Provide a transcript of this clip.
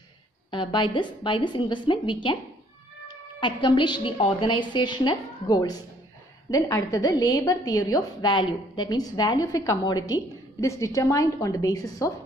By this investment we can accomplish the organizational goals. Then അടുത്തത് labour theory of value. That means value of a commodity, it is determined on the basis of